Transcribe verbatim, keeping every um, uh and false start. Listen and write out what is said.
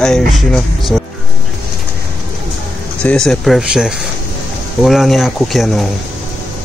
Irish, you know. So, so you say prep chef. How long you cook you now?